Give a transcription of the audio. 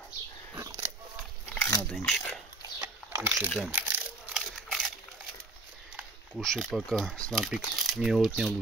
На, Денчик. Кушай, Дэн. Кушай, пока Снапик не отнял.